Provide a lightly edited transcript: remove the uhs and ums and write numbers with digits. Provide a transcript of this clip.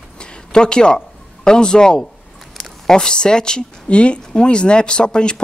Tô aqui, ó, anzol offset e um snap só pra gente